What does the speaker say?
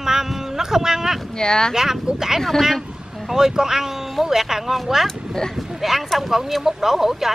Mà nó không ăn á. Dạ. Gà hầm củ cải nó không ăn. Thôi con ăn muối quẹt là ngon quá. Để ăn xong còn nhiêu múc đổ hũ cho.